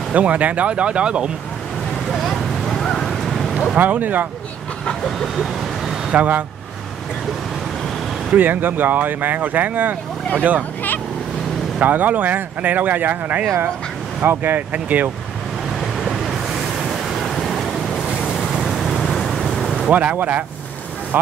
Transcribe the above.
Đúng rồi, đang đói bụng. Thôi uống đi con. Sao con? Chú về ăn cơm rồi, mà ăn hồi sáng á. Hồi chưa? Trời có luôn hả? Anh này đâu ra vậy? Hồi nãy. Ok, thank you. Quá đã, quá đã.